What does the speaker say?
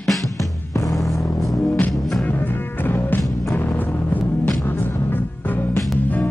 (no speech)